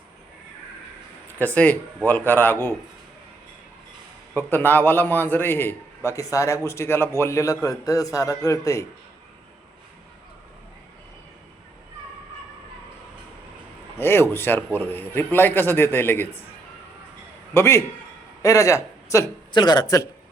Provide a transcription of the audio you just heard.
कसे बोल का रागू, फक्त नावाला मांजर आहे हे, बाकी साऱ्या गोष्टी त्याला बोललेलं कळतं, सारं कळतंय. ए हुशार पोरग, रिप्लाय कसं देतंय लगेच. बबी, ए राजा, चल चल घरात चल.